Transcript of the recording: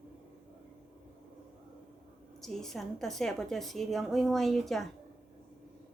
สีสันตาแซ่บบ่จ้ะสีเหลืองอุ้ยห้วยอยู่จ้ะ